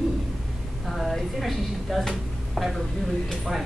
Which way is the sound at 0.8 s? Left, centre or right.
Centre.